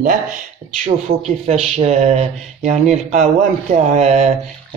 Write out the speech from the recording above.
الله. تشوفوا كيفاش يعني القوام تاع.